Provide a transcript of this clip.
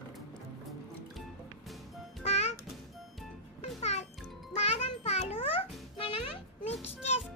బాదం పాలు మనం మిక్స్.